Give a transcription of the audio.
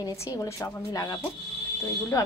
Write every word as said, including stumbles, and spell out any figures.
এনেছি, এগুলো সব আমি লাগাবো। তো এগুলো।